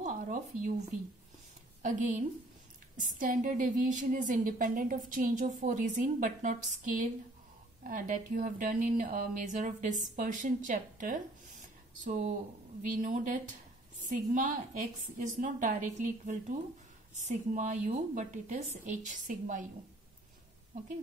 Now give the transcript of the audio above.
R of UV. Again, standard deviation is independent of change of origin but not scale, that you have done in measure of dispersion chapter. So we know that sigma x is not directly equal to sigma u, but it is h sigma u. Okay.